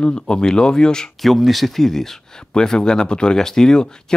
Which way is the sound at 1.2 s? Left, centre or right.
Centre.